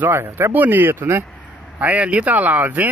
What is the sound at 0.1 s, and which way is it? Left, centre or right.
Speech, right.